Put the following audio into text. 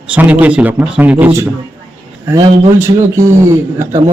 সঙ্গে কে ছিল আপনার? সঙ্গে কে ছিল? হ্যাঁ, বলছিল কি একটা।